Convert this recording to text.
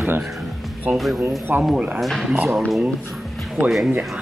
黄飞鸿、花木兰、李小龙、霍元甲。